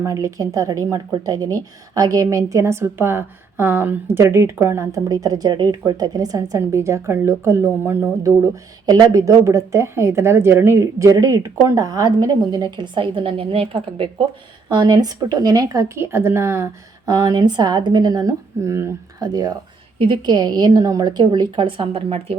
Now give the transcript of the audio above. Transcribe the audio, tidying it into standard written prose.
ಮಾಡಲಿಕ್ಕೆ ಅಂತ ರೆಡಿ ಮಾಡ್ಕೊಳ್ತಾ ಇದ್ದೀನಿ. ಹಾಗೆ ಮೆಂತ್ಯನ ಸ್ವಲ್ಪ ಜರಡಿ ಇಟ್ಕೊಳ್ಳೋಣ ಅಂತಂದ್ಬಿಟ್ಟು ಈ ಥರ ಜರಡಿ ಇಟ್ಕೊಳ್ತಾ ಇದ್ದೀನಿ. ಸಣ್ಣ ಸಣ್ಣ ಬೀಜ, ಕಲ್ಲು, ಮಣ್ಣು, ಧೂಳು ಎಲ್ಲ ಬಿದ್ದೋಗ್ಬಿಡುತ್ತೆ. ಇದನ್ನೆಲ್ಲ ಜರಡಿ ಇಟ್ಕೊಂಡು ಆದಮೇಲೆ ಮುಂದಿನ ಕೆಲಸ. ಇದನ್ನು ನೆನೆಯಕ್ಕೆ ಹಾಕಬೇಕು. ನೆನೆಸ್ಬಿಟ್ಟು ನೆನೆಯಕ್ಕೆ ಹಾಕಿ ಅದನ್ನು ನೆನೆಸಾದಮೇಲೆ ನಾನು ಅದು ಇದಕ್ಕೆ ಏನು ನಾವು ಮೊಳಕೆ ಹುರುಳಿಕಾಳು ಸಾಂಬಾರು ಮಾಡ್ತೀವಿ.